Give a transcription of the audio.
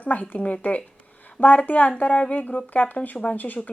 माहिती मिळते. भारतीय अंतराळवीर ग्रुप कॅप्टन शुभांशु शुक्ला.